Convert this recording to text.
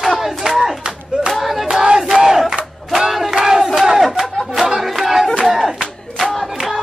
金返せ！金返せ！金返せ！